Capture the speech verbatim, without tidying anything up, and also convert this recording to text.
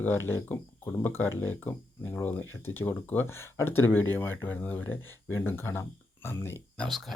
കൂട്ടുകാരിലേക്കും കുടുംബക്കാരിലേക്കും നിങ്ങളൊന്ന് എത്തിച്ചു കൊടുക്കുക. അടുത്തൊരു വീഡിയോയുമായിട്ട് വരുന്നത് വരെ വീണ്ടും കാണാം. നന്ദി, നമസ്കാരം.